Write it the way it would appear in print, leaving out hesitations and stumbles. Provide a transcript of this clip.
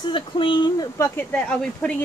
This is a clean bucket that I'll be putting